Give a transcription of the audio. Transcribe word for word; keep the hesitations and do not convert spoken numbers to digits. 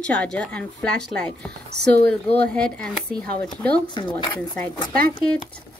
Charger and flashlight. So we'll go ahead and see how it looks and what's inside the packet.